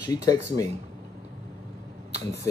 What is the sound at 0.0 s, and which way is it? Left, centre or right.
Speech, centre.